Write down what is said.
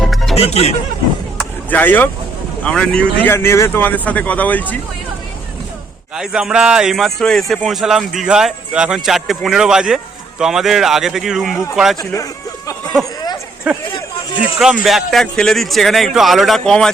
দিকে। যাই হোক, আমরা নিউ দীঘা নেবে তোমাদের সাথে কথা বলছি। গাইজ, আমরা এইমাত্র এসে পৌঁছালাম দীঘায়। তো এখন 4:15 বাজে। তো আমাদের আগে থেকেই রুম বুক করা ছিল। বিক্রম ব্যাগ ট্যাগ ফেলে দিচ্ছে, এখানে একটু আলোটা কম আছে।